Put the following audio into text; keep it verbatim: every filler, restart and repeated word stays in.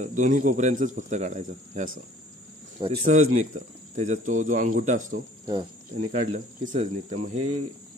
दोन्ही कोपऱ्यांचंच फक्त काढायचं हे असं, ते सहज निघतं. त्याच्यात तो जो अंगुठा असतो त्यांनी काढलं की सहज निघतं. मग हे.